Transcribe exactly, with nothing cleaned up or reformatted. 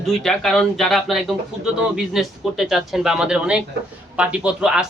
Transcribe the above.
দুইটা, কারণ যারা আপনারা একদম ক্ষুদ্রতম বিজনেস করতে চাচ্ছেন বা আমাদের অনেক পাটিপত্র আছে।